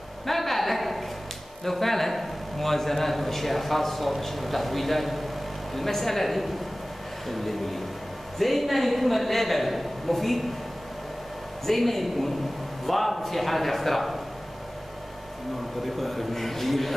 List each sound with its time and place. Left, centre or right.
0.3 s a sound: centre
1.6 s a man's voice: centre
11.6 s a man's voice: centre
15.8 s a man's voice: centre